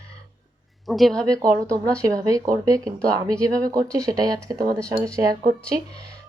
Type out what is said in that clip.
যেভাবে করো তোমরা সেভাবেই করবে, কিন্তু আমি যেভাবে করছি সেটাই আজকে তোমাদের সঙ্গে শেয়ার করছি।